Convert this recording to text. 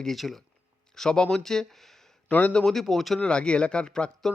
গিয়েছিল। সভামঞ্চে নরেন্দ্র মোদী পৌঁছানোর আগে এলাকার প্রাক্তন